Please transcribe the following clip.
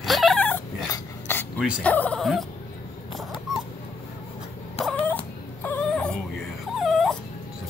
Yeah. What are you saying? Hmm? Oh, yeah.